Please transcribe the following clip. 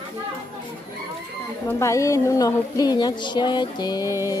Mà bà ấy nó hụt li nhá chia chị.